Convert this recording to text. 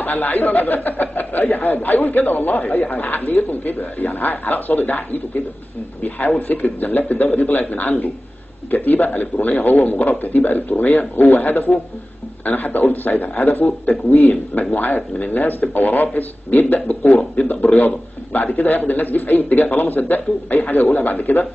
على اللعيبة. اي حاجة. هيقول كده والله. اي حاجة. عقليتهم كده يعني، علاء صادق ده عقليته كده، بيحاول فكرة مملكة الدولة دي طلعت من عنده كتيبة إلكترونية، هو مجرد كتيبة إلكترونية. هو هدفه، أنا حتى قلت ساعتها، هدفه تكوين مجموعات من الناس تبقى وراه، بحيث بيبدا بالكورة، بيبدا بالرياضة، بعد كده ياخد الناس دي في اي اتجاه، طالما صدقته اي حاجة يقولها بعد كده.